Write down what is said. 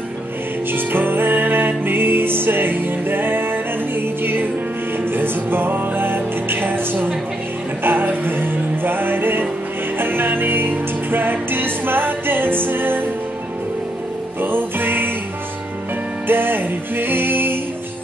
She's pulling at me, saying, "Dad, I need you. There's a ball at the castle, and I've been invited, and I need to practice my dancing. Oh, please, Daddy, please."